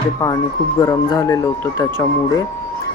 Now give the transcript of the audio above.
पाणी खूप गरम झालेलं होतं त्याच्यामुळे.